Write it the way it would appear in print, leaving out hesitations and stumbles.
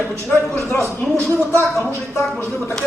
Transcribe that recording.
Починають кожен раз, ну можливо так, а може і так, можливо таке.